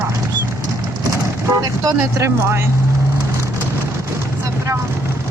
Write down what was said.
Ніхто не тримає. Це прям.